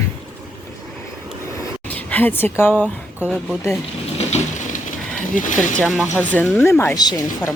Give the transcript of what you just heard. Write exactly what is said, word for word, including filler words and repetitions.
Цікаво, коли буде відкриття магазину. Немає ще інформації.